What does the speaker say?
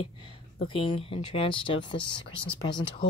Looking entranced of this Christmas present.